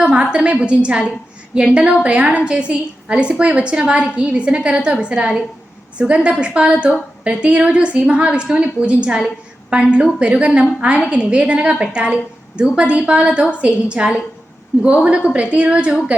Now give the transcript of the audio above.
మాత్రమే భుజించాలి. ఎండలో ప్రయాణం చేసి అలసిపోయి వచ్చిన వారికి విసనకర్రతో విసరాలి. సుగంధ పుష్పాలతో ప్రతిరోజు శ్రీ మహావిష్ణువుని పూజించాలి. పండ్లు, పెరుగన్నం ఆయనకి నివేదనగా పెట్టాలి. ధూపదీపాలతో సేవించాలి. గోవులకు ప్రతిరోజు.